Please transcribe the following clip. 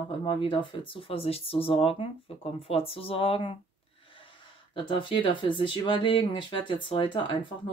Auch immer wieder für Zuversicht zu sorgen, für Komfort zu sorgen. Das darf jeder für sich überlegen. Ich werde jetzt heute einfach nur